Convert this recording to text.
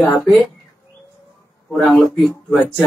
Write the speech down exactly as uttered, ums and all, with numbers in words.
H P kurang lebih dua jam.